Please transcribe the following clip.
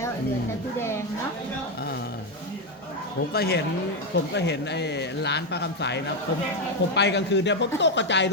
เหลือแต่พี่แดงเนาะ ผมก็เห็นไอ้ร้านป้าคำใสนะผมไปกลางคืนเนี่ยผมตกใจ